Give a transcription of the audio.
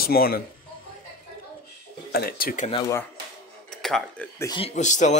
This morning, and it took an hour to cut. The heat was still